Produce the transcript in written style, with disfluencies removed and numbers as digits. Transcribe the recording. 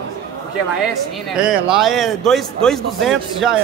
Porque lá é assim, né? É, lá é 2.200 já